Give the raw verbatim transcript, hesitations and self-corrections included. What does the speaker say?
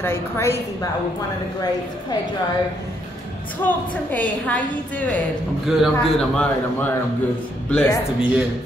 Today, crazy battle with one of the greats, Pedro. Talk to me, how you doing? I'm good, I'm good, I'm alright, I'm alright, I'm good. Blessed Yeah. to be here.